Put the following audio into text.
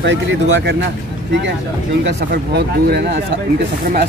भाई के लिए दुआ करना, ठीक है, कि उनका सफ़र बहुत दूर है ना, उनके सफ़र में।